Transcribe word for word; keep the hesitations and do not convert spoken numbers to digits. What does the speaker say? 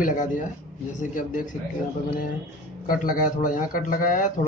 लगा दिया है। जैसे कि आप देख सकते हैं यहाँ पर मैंने कट लगाया, थोड़ा यहाँ कट लगाया है, थोड़ा।